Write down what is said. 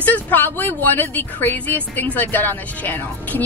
This is probably one of the craziest things I've done on this channel. Can